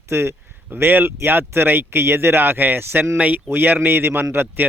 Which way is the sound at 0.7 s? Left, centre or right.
Right.